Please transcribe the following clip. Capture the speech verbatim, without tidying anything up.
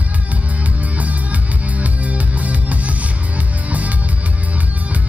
(no speech)